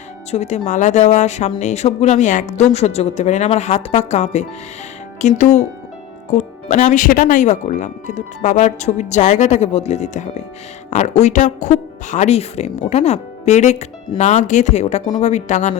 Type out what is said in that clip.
ছবিতে মালা দেওয়া সামনে, এসবগুলো আমি একদম সহ্য করতে পারি না, আমার হাত পা কাঁপে। কিন্তু মানে আমি সেটা নাই বা করলাম, কিন্তু বাবার ছবির জায়গাটাকে বদলে দিতে হবে। আর ওইটা খুব ভারী ফ্রেম, ওটা না পেরেক না গেঁথে ওটা কোনোভাবেই টাঙানো।